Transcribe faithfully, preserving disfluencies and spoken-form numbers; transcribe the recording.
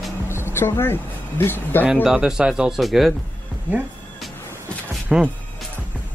It's alright. This that one- And the other side's also good? Yeah. Hmm.